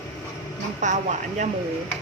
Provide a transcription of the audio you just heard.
น้ำปลาหวานย่าโม